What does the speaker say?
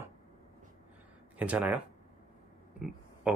괜찮아요?